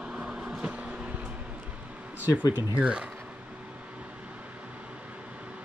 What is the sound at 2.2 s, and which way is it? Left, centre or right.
Speech, right.